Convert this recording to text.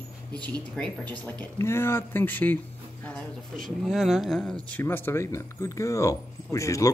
Did she eat the grape or just lick it? Yeah, I think she... No, that was a fruit. Yeah, no, she must have eaten it. Good girl. Well, she's looking.